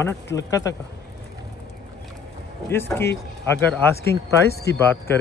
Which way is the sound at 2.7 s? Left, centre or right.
Centre.